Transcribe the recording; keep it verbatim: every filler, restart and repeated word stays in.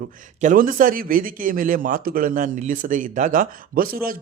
ಕೆಲವೊಂದು ಸಾರಿ ವೇದಿಕೆಯ ಮೇಲೆ ಮಾತುಗಳನ್ನು ನಿಲ್ಲಿಸದೇ ಇದ್ದಾಗ ಬಸವರಾಜ್.